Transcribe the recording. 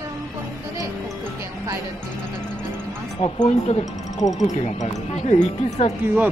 ポイントで航空券を買えるっていう形になってます。あ、ポイントで航空券が買える。はい。で、行き先は